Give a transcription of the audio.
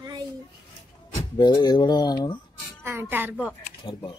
ഏത് പടമാണ്? Turbo. Turbo.